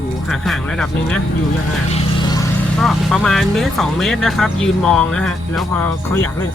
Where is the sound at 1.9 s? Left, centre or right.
Centre.